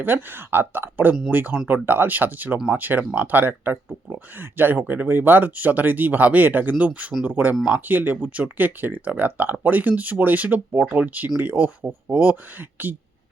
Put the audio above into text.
আর তারপরে মুড়ি ঘন্টর ডাল, সাথে ছিল মাছের মাথার একটা টুকরো। যাই হোক, এবার যথারীতিভাবে এটা কিন্তু সুন্দর করে মাখিয়ে লেবু চটকে খেয়ে নিতে হবে। আর তারপরেই কিন্তু পড়ে এসেছিলো পটল চিংড়ি। ও হো হো, কি!